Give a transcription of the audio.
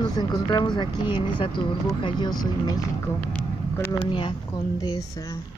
Nos encontramos aquí en esta tu burbuja Yo Soy México, Colonia Condesa.